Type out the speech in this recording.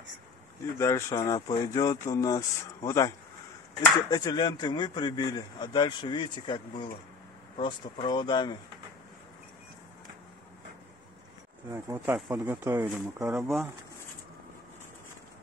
И дальше она пойдет у нас вот так. Эти ленты мы прибили, а дальше видите, как было. Просто проводами. Так, вот так подготовили мы короба.